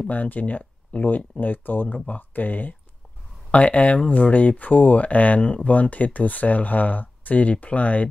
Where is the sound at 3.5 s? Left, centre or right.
Left.